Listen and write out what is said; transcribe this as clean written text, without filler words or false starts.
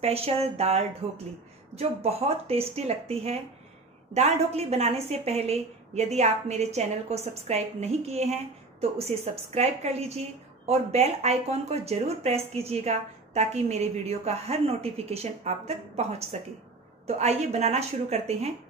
Special दाल ढोकली जो बहुत tasty लगती है। दाल ढोकली बनाने से पहले यदि आप मेरे चैनल को सब्सक्राइब नहीं किए हैं तो उसे सब्सक्राइब कर लीजिए और बेल आइकॉन को ज़रूर प्रेस कीजिएगा ताकि मेरे वीडियो का हर नोटिफिकेशन आप तक पहुंच सके। तो आइए बनाना शुरू करते हैं।